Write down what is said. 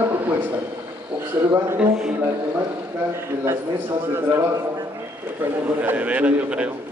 Propuesta, observando la temática de las mesas de trabajo. De veras, yo creo.